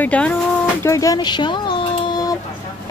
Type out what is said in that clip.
Giordano Shop.